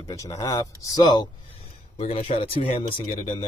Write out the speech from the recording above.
Bench and a half. So we're gonna try to two-hand this and get it in there.